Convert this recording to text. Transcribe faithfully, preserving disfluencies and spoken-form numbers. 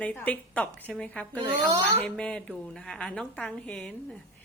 ใน TikTok ใช่ไหมครับ ก็เลยเอามาให้แม่ดูนะคะอ่ะน้องตังเห็น